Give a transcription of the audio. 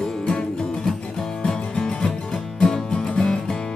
(no speech)